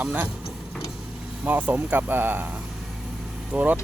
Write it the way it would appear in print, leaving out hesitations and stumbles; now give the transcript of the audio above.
นะ เหมาะสมกับ ตัวรถ